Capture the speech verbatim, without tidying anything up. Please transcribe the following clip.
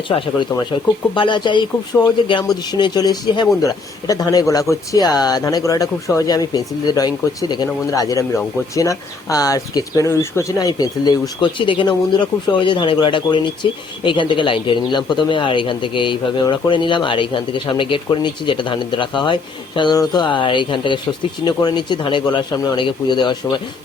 আশা করি তোমরা সবাই খুব খুব ভালো আছো। এই খুব সহজে গ্রাম্য দৃশ্য নিয়ে চলে এসেছি। হ্যাঁ বন্ধুরা, এটা ধানের গোলা করছি। আর ধানের গোলাটা খুব সহজে আমি পেন্সিল দিয়ে ড্রয়িং করছি। দেখে নাও বন্ধুরা, আজের আমি রং করছি না আর স্কেচ পেনও ইউজ করছি না, আমি পেন্সিল দিয়ে ইউজ করছি। দেখে নাও বন্ধুরা, খুব সহজে ধানের গোলাটা করে নিচ্ছি। এইখান থেকে লাইন টেনে নিলাম প্রথমে, আর এখান থেকে এইভাবে আমরা করে নিলাম। আর এইখান থেকে সামনে গেট করে নিচ্ছি, যেটা ধানের রাখা হয় সাধারণত। আর এইখান থেকে স্বস্তিক চিহ্ন করে নিচ্ছি। ধানের গোলার সামনে অনেকে পুজো দেওয়ার সময়।